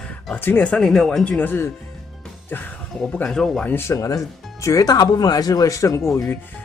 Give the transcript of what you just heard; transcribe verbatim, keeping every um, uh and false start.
啊，经典三零的玩具呢是，我不敢说完胜啊，但是绝大部分还是会胜过于。